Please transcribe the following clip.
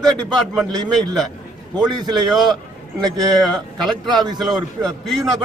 எந்த டிபார்ட்மெண்ட்லயுமே இல்லை. போலீஸ்லயோ இன்னைக்கு கலெக்டர் ஆபீஸ்ல ஒரு பியூனா.